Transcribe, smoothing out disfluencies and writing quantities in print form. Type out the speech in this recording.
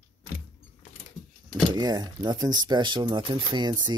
But yeah, nothing special, nothing fancy.